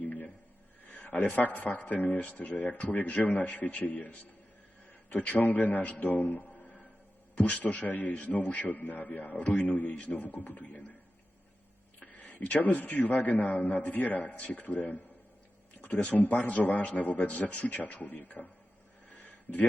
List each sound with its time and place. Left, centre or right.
0.0 s a sound: left
0.9 s a man's voice: left
8.7 s speech: left
11.9 s speech: left
16.1 s speech: left
19.1 s a sound: left